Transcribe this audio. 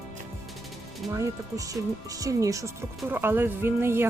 Має таку щільнішу структуру, але він не є.